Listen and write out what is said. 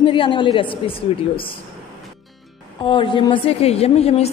मेरी आने वाली रेसिपीज़ की वीडियोस। और ये मज़े के यमी यमी।